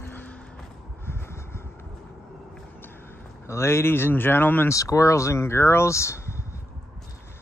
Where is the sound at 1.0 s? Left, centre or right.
Centre.